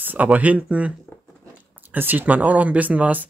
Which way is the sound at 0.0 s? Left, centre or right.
Right.